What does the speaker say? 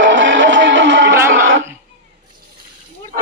ఇటు రామ్మా.